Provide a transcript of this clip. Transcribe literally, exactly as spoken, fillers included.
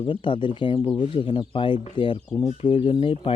তাদেরকে আমি বলবো যে এখানে পাইপ দেওয়ার কোনো প্রয়োজন নেই। পাইপ।